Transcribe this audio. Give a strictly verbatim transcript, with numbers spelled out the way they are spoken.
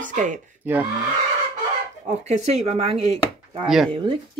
Skab Ja. Og kan se, hvor mange æg, der er Ja. lavet. Ikke?